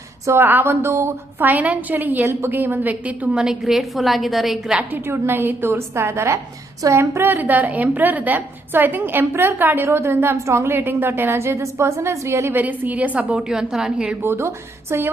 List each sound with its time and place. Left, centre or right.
0.4 s a woman's voice: right
1.4 s a woman's voice: right
3.4 s a woman's voice: centre
5.0 s a woman's voice: right
7.3 s a woman's voice: right
11.3 s a woman's voice: right
12.5 s a woman's voice: right
13.5 s a woman's voice: centre
14.2 s a woman's voice: right